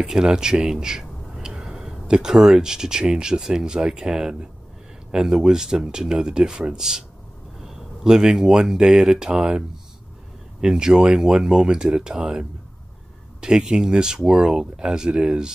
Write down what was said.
Cannot change, the courage to change the things I can, and the wisdom to know the difference. Living one day at a time, enjoying one moment at a time, taking this world as it is.